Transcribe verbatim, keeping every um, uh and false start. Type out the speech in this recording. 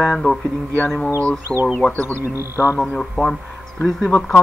Or feeding the animals or whatever you need done on your farm, please leave a comment.